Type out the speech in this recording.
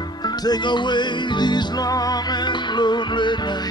Take away these long and lonely nights.